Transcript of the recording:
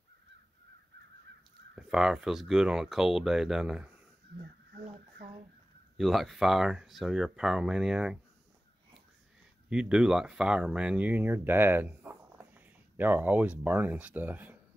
The fire feels good on a cold day, doesn't it? Yeah, I like fire. You like fire, so you're a pyromaniac? You do like fire, man. You and your dad, y'all are always burning stuff.